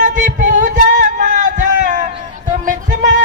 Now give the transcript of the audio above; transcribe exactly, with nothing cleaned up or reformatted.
माझी पूजा माझा, तुम्हीच.